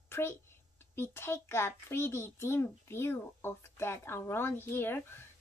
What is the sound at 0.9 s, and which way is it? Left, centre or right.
A child's voice, left.